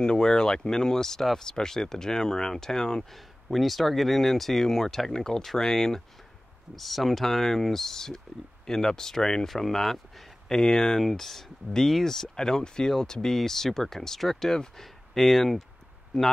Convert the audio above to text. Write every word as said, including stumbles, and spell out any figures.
To wear like minimalist stuff, especially at the gym around town. When you start getting into more technical terrain, sometimes end up straying from that. And these I don't feel to be super constrictive and not